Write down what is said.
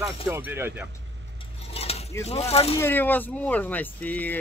Все уберете? Ну, по мере возможности.